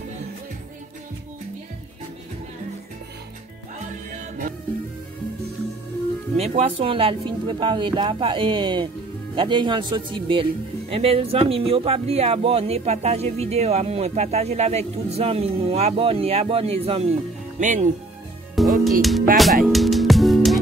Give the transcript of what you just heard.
Men pwason an la, li fin prepare la, gade jan l soti bèl. Enben, zanmi m yo, pa bliye abòne, pataje videyo a mwen, pataje l avèk tout zanmi nou, abòne, abòne zanmi. Men ni. Ok, bye bye.